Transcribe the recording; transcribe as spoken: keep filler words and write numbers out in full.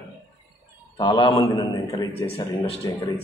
చాలామంది నన్ను ఎంకరేజ్ చేశారు, ఇండస్ట్రీ ఎంకరేజ్.